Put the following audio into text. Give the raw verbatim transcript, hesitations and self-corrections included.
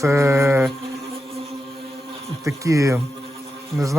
Це такі, не знаю.